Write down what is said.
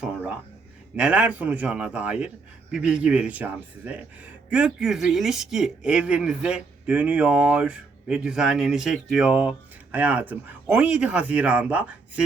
Sonra neler sunacağına dair bir bilgi vereceğim size. Gökyüzü ilişki evlerinize dönüyor ve düzenlenecek diyor hayatım. 17 Haziran'da.